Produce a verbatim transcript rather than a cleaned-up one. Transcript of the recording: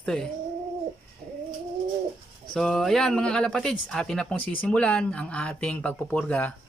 Ito eh. So ayan mga kalapatids, atin na pong sisimulan ang ating pagpupurga.